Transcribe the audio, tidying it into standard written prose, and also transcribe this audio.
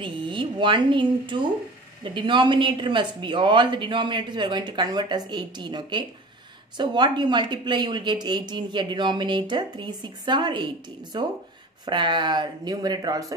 3, 1 into the denominator must be, all the denominators we are going to convert as 18, okay. So what you multiply, you will get 18 here, denominator, 3 6 are 18. So numerator also.